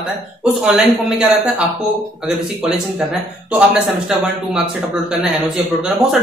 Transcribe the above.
है। उस online form में क्या रहता है, आपको अगर किसी कॉलेज चेंज करना है तो अपना semester 1 2 marksheet upload करना है, एनओसी अपलोड करना है, बहुत सारे।